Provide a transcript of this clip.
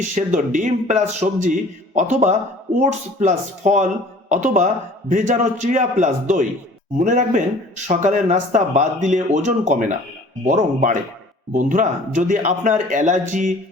সেদ্ধ ডিম প্লাস সবজি, অথবা ওটস প্লাস ফল, অথবা ভেজানো চিড়া প্লাস দই। মনে রাখবেন, সকালের নাস্তা বাদ দিলে ওজন কমে না, বরং বাড়ে। বন্ধুরা, যদি আপনার অ্যালার্জি,